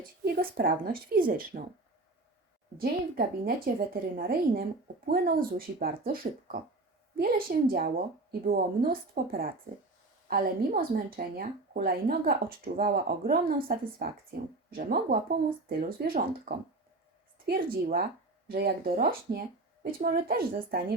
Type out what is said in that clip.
Jego sprawność fizyczną. Dzień w gabinecie weterynaryjnym upłynął Zuzi bardzo szybko. Wiele się działo i było mnóstwo pracy, ale mimo zmęczenia hulajnoga odczuwała ogromną satysfakcję, że mogła pomóc tylu zwierzątkom. Stwierdziła, że jak dorośnie, być może też zostanie.